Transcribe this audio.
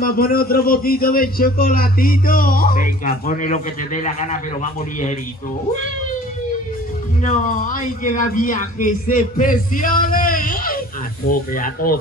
A poner otro poquito de chocolatito. Venga, pone lo que te dé la gana, pero vamos ligerito. No, hay que dar viajes especiales. A tope, a tope.